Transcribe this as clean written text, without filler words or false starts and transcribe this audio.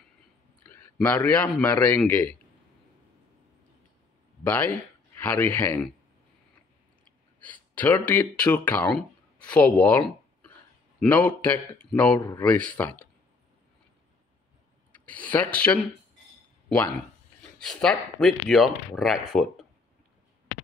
Maria Merengue by Harry Heng. 32 count, forward, no take, no restart. Section 1. Start with your right foot.